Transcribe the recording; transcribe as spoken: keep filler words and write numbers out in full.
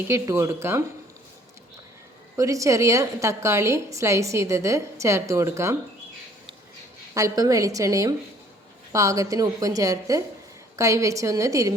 ഇട്ട് കൊടുക്കാം. ഒരു ചെറിയ തക്കാളി സ്ലൈസ് ചെയ്തത് ചേർത്ത് കൊടുക്കാം. അല്പം വെളിച്ചെണ്ണയും പാകത്തിന് ഉപ്പും ചേർത്ത് കൈ വെച്ചൊന്ന് തിരുമ്മി.